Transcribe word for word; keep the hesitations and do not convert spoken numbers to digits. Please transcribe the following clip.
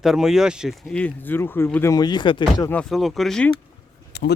Термоящик і з Юрухою будемо їхати зараз на село Коржі.